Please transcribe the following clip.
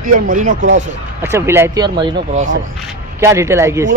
और Merino cross है। अच्छा, विलायती और मरीनो क्रॉस है। क्या डिटेल आएगी?